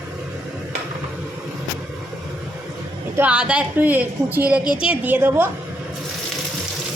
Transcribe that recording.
একটু আদা একটু কুচিয়ে রেখেছি, দিয়ে দেবো।